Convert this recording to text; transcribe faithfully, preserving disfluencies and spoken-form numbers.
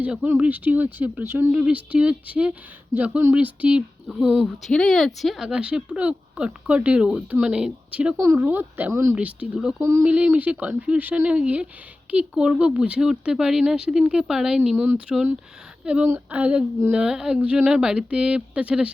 যখন বৃষ্টি হচ্ছে প্রচণ্ড বৃষ্টি হচ্ছে, যখন বৃষ্টি ছেড়ে যাচ্ছে আকাশে পুরো কটকটে রোদ, মানে যেরকম রোদ তেমন বৃষ্টি, দুরকম মিলিয়ে মিশিয়ে কনফিউশনে গিয়ে কী করব বুঝে উঠতে পারি না। সেদিনকে পাড়ায় নিমন্ত্রণ এবং আর একজনের বাড়িতে, তাছাড়া।